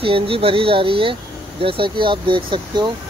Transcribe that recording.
CNG भरी जा रही है, जैसा कि आप देख सकते हो।